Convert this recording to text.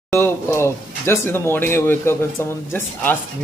So just in the morning I wake up and someone just asked me.